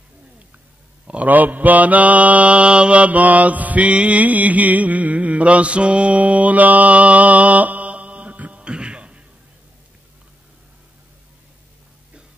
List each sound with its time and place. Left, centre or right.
1.0 s mantra: right